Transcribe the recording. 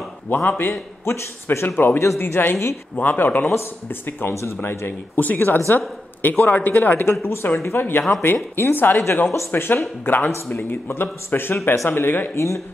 वहां पे कुछ स्पेशल प्रोविजंस दी जाएंगी, वहां पे autonomous district councils बनाई जाएंगी। उसी के साथ ही साथ एक और आर्टिकल है आर्टिकल 275, यहाँ पे इन सारी जगहों को स्पेशल ग्रांट्स मिलेंगी, मतलब स्पेशल पैसा मिलेगा इन